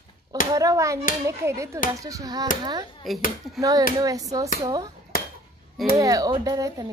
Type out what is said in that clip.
Ũhoro wanyu, nĩ kairĩtu ga cũcũ haha, na ũyũ nĩwe cũcũ, nĩwe ũnderete.